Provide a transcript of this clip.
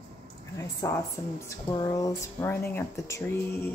And I saw some squirrels running up the tree.